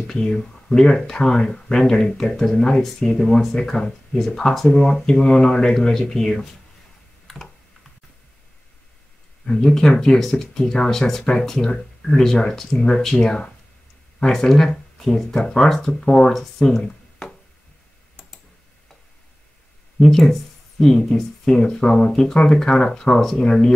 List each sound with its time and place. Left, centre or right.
0.0 s speech: centre
9.5 s speech: centre
15.3 s speech: centre
20.0 s speech: centre